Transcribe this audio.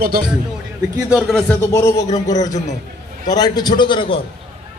প্রথম কি দরকার আছে এত বড় প্রোগ্রাম করার জন্য, তোরা একটু ছোট করে কর।